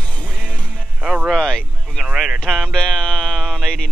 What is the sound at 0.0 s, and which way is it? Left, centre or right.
Music, left.